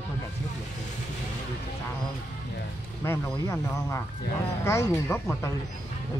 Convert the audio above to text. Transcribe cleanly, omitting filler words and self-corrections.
Có nhà xếp được thì cái chuyện nó đi sẽ xa hơn. Mấy em đồng ý anh không à? Cái nguồn gốc mà từ.